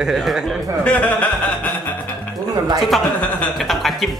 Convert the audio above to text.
Sutap, ketap kacim.